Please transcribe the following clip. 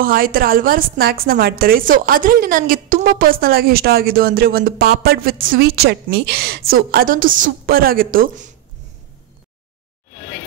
ಈ ಥರ ಹಲವಾರು ಸ್ನ್ಯಾಕ್ಸ್ನ ಮಾಡ್ತಾರೆ. ಸೊ ಅದರಲ್ಲಿ ನನಗೆ ತುಂಬ ಪರ್ಸ್ನಲ್ ಆಗಿ ಇಷ್ಟ ಆಗಿದ್ದು ಅಂದರೆ ಒಂದು papad with sweet chutney. So ಅದಂತೂ ಸೂಪರ್ ಆಗಿತ್ತು.